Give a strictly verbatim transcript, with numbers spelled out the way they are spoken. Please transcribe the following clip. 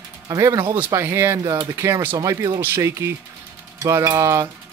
I'm having to hold this by hand, uh, the camera, so it might be a little shaky, but uh,